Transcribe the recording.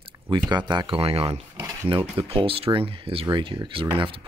We've got that going on. Note the pull string is right here because we're gonna have to